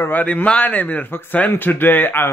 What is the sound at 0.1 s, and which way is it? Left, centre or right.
A man's voice, left.